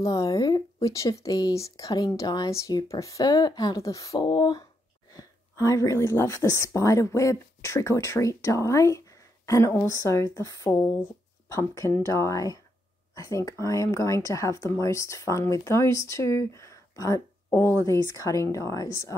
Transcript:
Below which of these cutting dies you prefer out of the four. I really love the spiderweb trick or treat die and also the fall pumpkin die. I think I am going to have the most fun with those two, but all of these cutting dies are